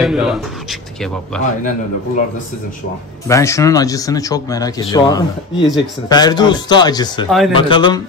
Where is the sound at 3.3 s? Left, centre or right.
Centre.